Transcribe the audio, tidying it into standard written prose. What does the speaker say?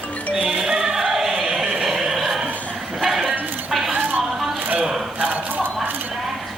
นี่ ไปทางชอแล้วบ้างเลย เออครับ เขาบอกว่าทีแรกอะ